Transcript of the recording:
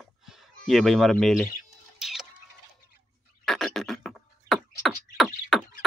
ये भाई हमारा मेल है।